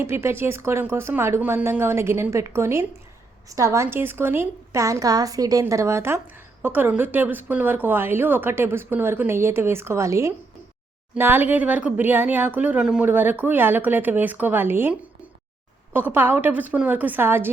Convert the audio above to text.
Prepare చేసుకోవడం కోసం అడుగు మందంగా ఉన్న గిన్నెను పెట్టుకొని స్టవ్ ఆన్ చేసుకొని ప్యాన్ కాస్త హీట్ అయిన తర్వాత ఒక 2 టేబుల్ స్పూన్ల వరకు oil, 1 table spoon వరకు నెయ్యి అయితే వేసుకోవాలి. 4-5 వరకు బిర్యానీ ఆకులు, 2-3 వరకు యాలకులు అయితే వేసుకోవాలి. ఒక పావు టేబుల్ స్పూన్ వరకు సాజీ.